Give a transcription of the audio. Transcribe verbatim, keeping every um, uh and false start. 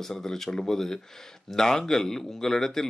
வசனத்தில் சொல்லும்போது, நாங்கள் உங்களிடத்தில்.